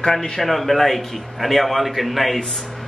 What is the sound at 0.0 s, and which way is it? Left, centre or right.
Speech, centre.